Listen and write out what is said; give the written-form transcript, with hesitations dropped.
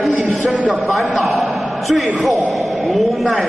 一生的烦恼，最后无奈。